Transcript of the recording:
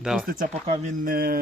Пуститься, поки він не.